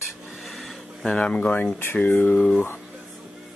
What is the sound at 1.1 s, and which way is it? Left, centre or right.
Speech, centre.